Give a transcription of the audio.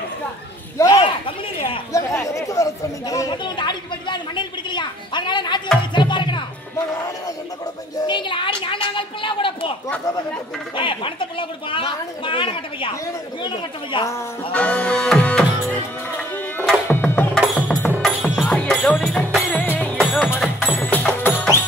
எதுக்கு வர சொன்னீங்க? முதல்ல வந்து ஆடிட்டு போயிட்டு அது மண்ணில் பிடிக்கலையா? அதனால நாட்டியம் சிறப்பா இருக்கணும். நாங்க ஆடினா என்ன கொடுப்பீங்க? நீங்கள் ஆடி நாங்கள் புள்ளா கொடுப்போம். பணத்தை புள்ளா கொடுப்போம். மான கட்ட பையா, ஈனம் கட்ட பையா. ஏதோ நினைக்கிறேன், ஏதோ மறைக்கிறேன்.